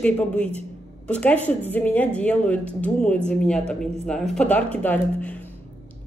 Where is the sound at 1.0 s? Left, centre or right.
Centre.